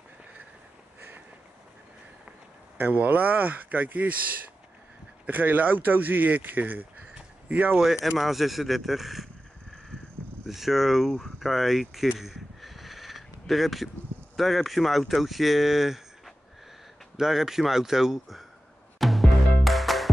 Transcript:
En voilà, kijk eens. Een gele auto zie ik. Ja hoor, MH36. Zo, kijk. Daar heb je mijn autootje. Daar heb je mijn auto.